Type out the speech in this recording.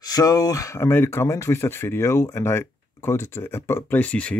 So I made a comment with that video and I quoted, placed these here.